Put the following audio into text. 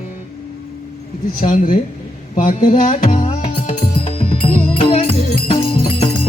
किती छान रे पाखरा.